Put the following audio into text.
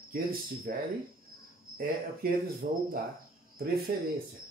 Que eles tiverem, é o que eles vão dar preferência.